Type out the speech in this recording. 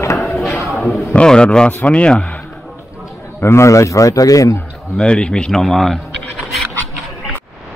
So, das war's von hier. Wenn wir gleich weitergehen, melde ich mich nochmal.